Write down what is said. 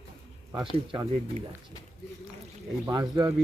পাশে চাঁদের বিল আছে। এই বাঁশদহ বিল।